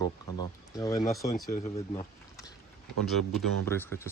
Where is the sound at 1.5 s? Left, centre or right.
Left.